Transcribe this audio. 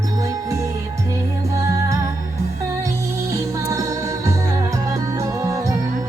ทวยเทพเทวา ให้มา บันดล